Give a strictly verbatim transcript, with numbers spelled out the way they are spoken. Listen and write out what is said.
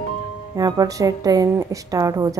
यहाँ पर से ट्रेन स्टार्ट हो।